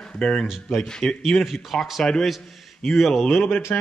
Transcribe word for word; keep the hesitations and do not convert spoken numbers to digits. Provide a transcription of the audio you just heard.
The bearings, like even if you cock sideways, you got a little bit of